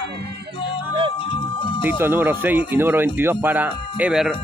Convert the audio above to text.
Tito número 6 y número 22 para Ever.